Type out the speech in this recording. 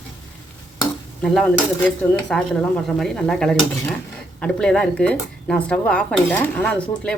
நல்லா வந்துட்டு இந்த பேஸ்ட் வந்து சாதத்துலலாம் படுற மாதிரி நல்லா கிளறி விட்ருங்க. அடுப்புலேயே தான் இருக்குது. நான் ஸ்டவ் ஆஃப் பண்ணிட்டேன். ஆனால் அந்த சூட்லேயே.